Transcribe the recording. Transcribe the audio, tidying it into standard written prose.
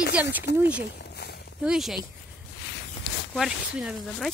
Дианочка, не уезжай. Не уезжай. Варежки свои надо забрать.